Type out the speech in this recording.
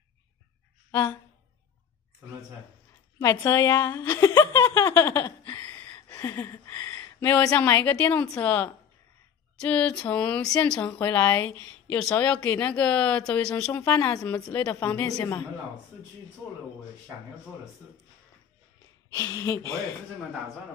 啊。什么车？买车呀。没有，我想买一个电动车，就是从县城回来，有时候要给那个周医生送饭啊什么之类的，方便些嘛。你为什么老是去做了我想要做的事？我也是这么打算的。